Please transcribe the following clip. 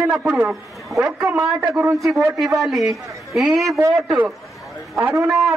ఒక్క మాట గురించి ఓటు ఇవ్వాలి. ఈ ఓటు అరుణ.